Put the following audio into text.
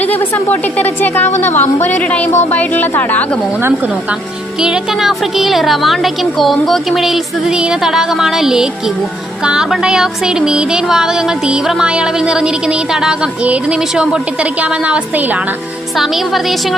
ഒരു ദിവസം പൊട്ടിത്തെറിച്ചേക്കാവുന്ന വമ്പനൊരു ടൈം ബോംബായിട്ടുള്ള തടാകമോ നമുക്ക് നോക്കാം. കിഴക്കൻ ആഫ്രിക്കയിൽ റവാണ്ടയ്ക്കും കോംഗോയ്ക്കുമിടയിൽ സ്ഥിതി ചെയ്യുന്ന തടാകമാണ് lake Kivu. Carbon dioxide, methane വാതകങ്ങൾ തീവ്രമായ അളവിൽ നിറഞ്ഞിരിക്കുന്ന ഈ തടാകം ഏതു നിമിഷവും പൊട്ടിത്തെറിക്കാമെന്ന അവസ്ഥയിലാണ്. സമീപ പ്രദേശങ്ങൾ.